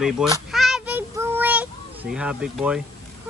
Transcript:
Big boy. Hi, big boy. Say hi, big boy.